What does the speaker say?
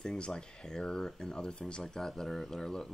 Things like hair and other things like that that are a little.